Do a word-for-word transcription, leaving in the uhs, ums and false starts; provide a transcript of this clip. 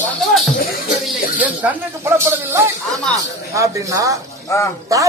வந்தவன் என் கண்ணுக்கு புலப்படவில்லை. ஆமா. அப்படின்னா.